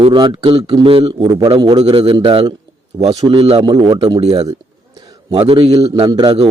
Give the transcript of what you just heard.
100 நாட்களுக்கு மேல் ஒரு படம் ஓடுகிறது என்றால் வசூல் இல்லாமல் ஓட்ட முடியாது. மதுரையில் நன்றாக.